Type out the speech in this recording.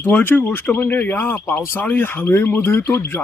महत्वाची गोष्ट म्हणजे या पावसाळी हवेमध्ये तो.